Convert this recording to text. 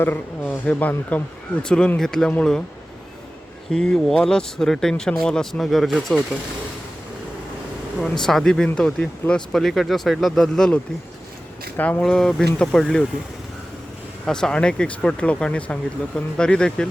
तर हे बांधकाम उचलून घेतल्यामुळं ही वॉलच रिटेन्शन वॉल असणं गरजेचं होतं, पण साधी भिंत होती, प्लस पलीकडच्या साईडला दलदल होती, त्यामुळं भिंत पडली होती असं अनेक एक्सपर्ट लोकांनी सांगितलं. पण तरी देखील.